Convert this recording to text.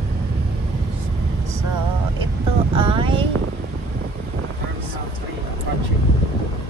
So, ito ay Terminal 3 approaching.